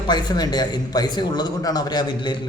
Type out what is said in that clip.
പൈസ വേണ്ടേ? പൈസ ഉള്ളത് കൊണ്ടാണ് അവരെ ആ വെന്റിലേറ്ററിൽ.